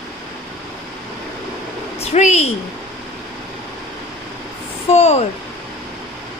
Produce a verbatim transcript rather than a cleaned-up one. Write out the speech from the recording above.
Three, four.